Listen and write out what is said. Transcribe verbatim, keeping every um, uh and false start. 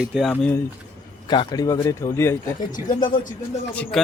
इथे आम्ही काकडी वगैरे ठेवली आहे इथे. चिकन दाखव, चिकन दाखव. चिकन.